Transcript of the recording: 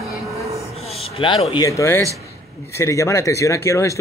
Claro, y entonces se le llama la atención aquí a los estudiantes.